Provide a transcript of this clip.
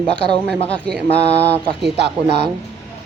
Baka raw may makakita ako ng